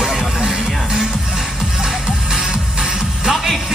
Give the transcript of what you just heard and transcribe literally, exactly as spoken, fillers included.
แนวไหนเนี่ย ล็อกอีก